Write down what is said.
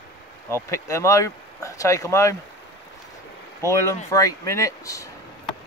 I'll pick them home, take them home, boil them for 8 minutes.